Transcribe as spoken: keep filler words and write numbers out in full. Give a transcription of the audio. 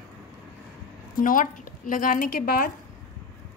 Not लगाने के बाद।